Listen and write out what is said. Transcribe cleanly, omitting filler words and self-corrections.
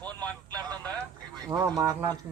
Phone మాట్లాడుతుందా? మాట్లాడుతుంది.